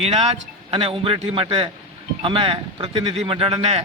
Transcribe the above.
ઈણાજ અને ઉમરેઠી માટે અમે પ્રતિનિધિ મંડળને.